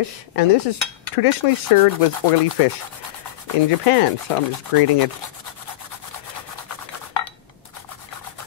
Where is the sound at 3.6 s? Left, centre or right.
Left.